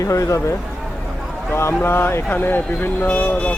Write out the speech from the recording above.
হয়ে যাবে। তো আমরা এখানে বিভিন্ন।